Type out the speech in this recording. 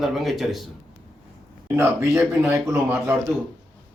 సందర్భంగా హెచ్చరిస్తుంది. నిన్న బీజేపీ నాయకులు మాట్లాడుతూ.